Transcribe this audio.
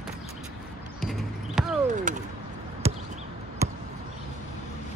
Oh.